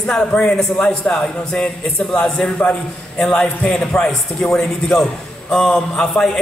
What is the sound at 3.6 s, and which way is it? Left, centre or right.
Speech, centre.